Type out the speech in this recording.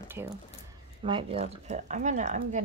Too. Might be able to put, I'm gonna